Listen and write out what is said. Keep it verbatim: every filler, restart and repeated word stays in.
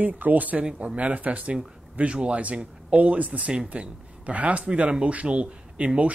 Goal setting or manifesting, visualizing, all is the same thing. There has to be that emotional, emotional.